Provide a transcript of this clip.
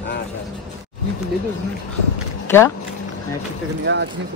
क्या?